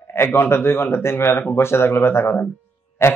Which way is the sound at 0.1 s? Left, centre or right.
Left.